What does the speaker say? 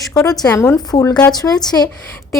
করো যেমন ফুল গাছ হয়েছে।